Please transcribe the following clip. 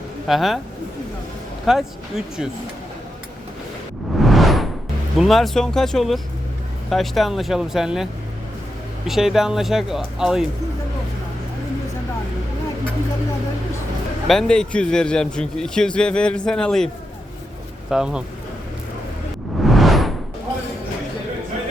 Aha. Kaç? 300. Bunlar son kaç olur? Kaçta anlaşalım seninle? Bir şeyde anlaşak alayım. Ben de 200 vereceğim çünkü. 200 verirsen alayım. Tamam.